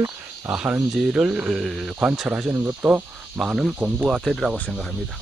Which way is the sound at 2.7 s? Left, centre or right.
Right.